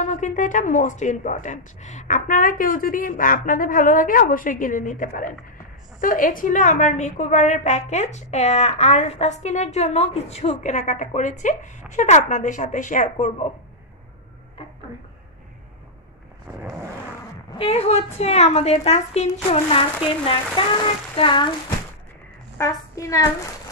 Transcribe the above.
কিন্তু এটা most important. আপনারা কেউ যদি আপনাদের ভালো লাগে অবশ্যই কিনে নিতে পারেন। তো এ ছিল আমার মেকওভারের প্যাকেজ। আর তাসকিনের জন্য কিছু কেনাকাটা করেছি, সেটা আপনাদের সাথে শেয়ার করব। এ হচ্ছে আমাদের তাসকিন সোনার কেনাকাটা। তাসকিনার।